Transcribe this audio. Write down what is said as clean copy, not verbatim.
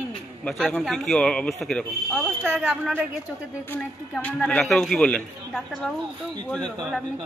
বাচ্চার এখন কি কি অবস্থা, কিরকম অবস্থা? আপনারা গিয়ে চোখে দেখুন একটু কেমন দাঁড়ায়। ডাক্তারবাবু কি বললেন? ডাক্তারবাবু তো বললো আপনি।